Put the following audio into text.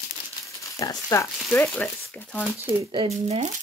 That's that strip. Let's get on to the next.